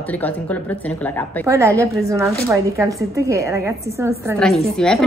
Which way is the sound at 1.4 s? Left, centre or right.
Centre.